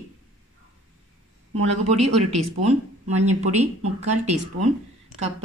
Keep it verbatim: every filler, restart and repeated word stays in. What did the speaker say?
മുളക് പൊടി ഒരു ടീസ്പൂൺ, മഞ്ഞൾപ്പൊടി മുക്കാൽ ടീസ്പൂൺ, കപ്പ.